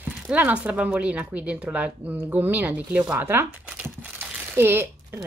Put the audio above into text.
La nostra bambolina qui dentro la gommina di Cleopatra e